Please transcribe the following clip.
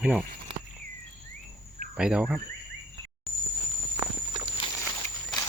พี่น้อง ไปต่อครับ